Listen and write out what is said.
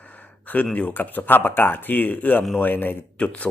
ขึ้นอยู่กับสภาพอากาศที่เอื้ออำนวยในจุด